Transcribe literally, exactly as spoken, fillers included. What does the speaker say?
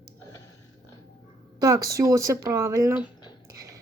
Так, все, це правильно.